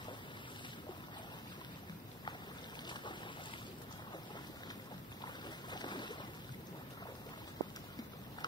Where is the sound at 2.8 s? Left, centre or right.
Centre.